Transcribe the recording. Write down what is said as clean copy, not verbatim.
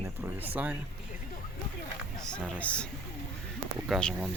Не провісає. Зараз покажемо вам.